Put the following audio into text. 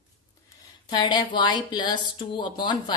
Third है y plus 2 upon y।